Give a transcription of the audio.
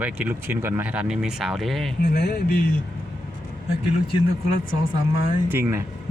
แวะกินลูกชิ้นก่อนไหมร้านนี้มีสาวเด้ นี่แหละดีไปกินลูกชิ้นคนละสองสามไม้ จริงนะ